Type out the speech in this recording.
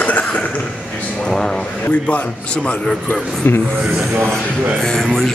Wow. We bought some other equipment, and we